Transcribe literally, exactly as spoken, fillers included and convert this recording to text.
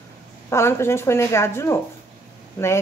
Falando que a gente foi negado de novo, né?